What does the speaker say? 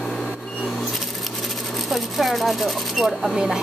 So you turn under a quarter, I mean a